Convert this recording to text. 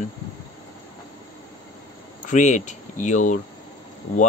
Create your